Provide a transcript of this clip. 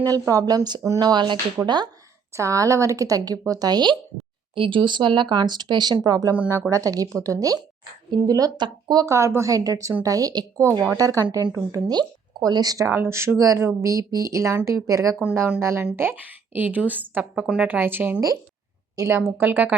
Problems ఉన్న వాళ్ళకి కూడా చాలా వరకు తగ్గిపోతాయి. ఈ జ్యూస్ వల్ల కాన్స్టిపేషన్ ప్రాబ్లం ఉన్నా కూడా తగ్గిపోతుంది. ఇందులో తక్కువ కార్బోహైడ్రేట్స్ ఉంటాయి, ఎక్కువ వాటర్ కంటెంట్ ఉంటుంది. Cholesterol, sugar, BP ఇలాంటివి పెరగకుండా ఉండాలంటే ఈ జ్యూస్ తప్పకుండా ట్రై చేయండి. ఇలా ముక్కలుగా.